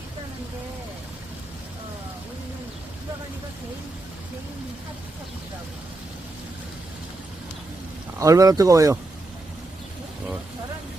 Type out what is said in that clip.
있다는데 우리는 들어가니까 개인 샵이더라고. 얼마나 뜨거워요? 계란.